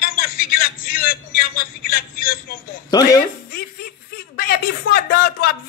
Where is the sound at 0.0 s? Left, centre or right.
Left.